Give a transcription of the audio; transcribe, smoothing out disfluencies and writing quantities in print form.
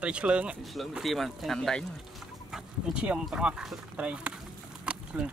ត្រីឆ្លើង ឆ្លើងទីមកអានដៃ ឈាមទាំងអស់ត្រីឆ្លើង។